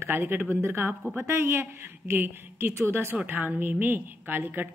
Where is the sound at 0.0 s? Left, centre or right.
Right.